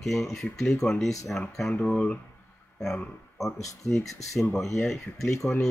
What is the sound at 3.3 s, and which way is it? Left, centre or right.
Speech, centre.